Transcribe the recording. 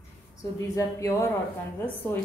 So these are pure organzas. So.